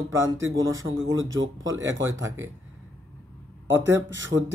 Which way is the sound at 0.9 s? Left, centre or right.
Right.